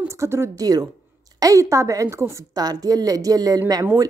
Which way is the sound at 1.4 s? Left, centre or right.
Right.